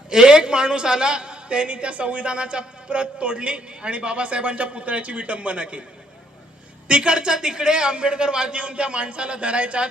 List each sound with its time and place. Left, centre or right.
0.1 s a man's voice: centre
6.8 s a man's voice: right